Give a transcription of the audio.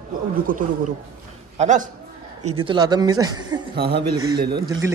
रुको तो रुको रुको अनस, ईदी तो लादम में से। हाँ हाँ बिल्कुल ले लो। जल्दी।